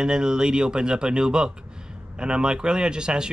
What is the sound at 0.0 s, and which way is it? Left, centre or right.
Speech, centre.